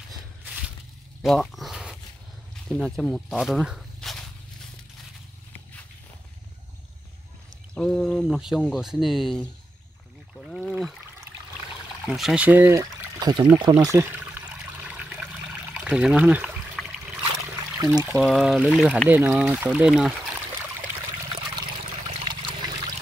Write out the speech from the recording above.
Đó thì nó cho một tỏ rồi nè. Ô nó xong rồi xin nè, nó sẽ khởi cho một con nó sẽ khởi cho nó nè, nó có lấy lửa hạt đây nó chỗ đây nó.